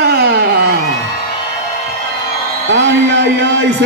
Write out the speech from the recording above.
Ay, ay, ay.